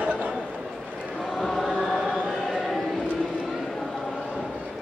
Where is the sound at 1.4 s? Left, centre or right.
Centre.